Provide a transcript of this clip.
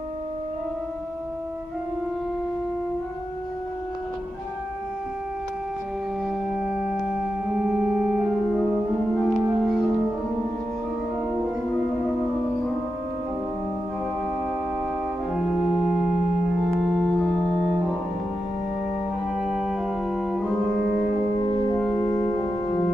(no speech)